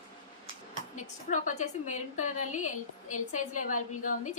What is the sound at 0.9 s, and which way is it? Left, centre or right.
A woman's voice, left.